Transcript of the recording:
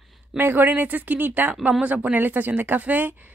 Mejor en esta esquinita vamos a poner la estación de café.